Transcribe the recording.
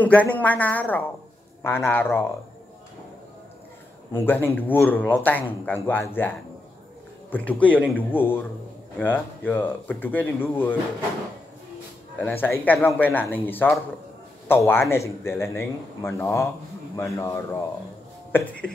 Munggah ning Manara. Manara. Munggah ning dhuwur loteng kanggo azan. Beduke ya ning dhuwur, ya, ya beduke ning dhuwur. Lah saiki kan wong penak ning ngisor, towane sing deleh ning menara.